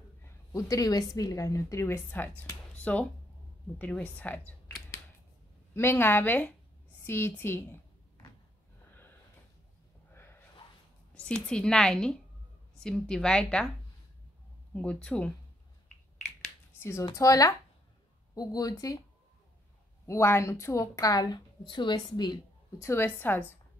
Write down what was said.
U-3 wesibili kanye no-3 wesithathu. So u-3 wesithathu. Mengabe sithi 9 simdivide ngo-2, sizothola ukuthi 1, u-2 wokuqala, u-2 wesibili, u-2 wesithathu.